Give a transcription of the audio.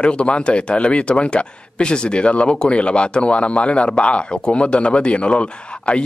Taariikhdu maanta ay tahay 12-ka bisha 8aad 2020, waana maalin Arbaca. Xukuumadda Nabad iyo Nolol.